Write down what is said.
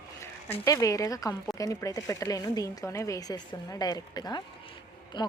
అంటే వేరేగా కంపోస్ట్ కానీ ఇప్పుడైతే పెట్టలేను, దీంట్లోనే వేసేస్తున్నా డైరెక్ట్గా.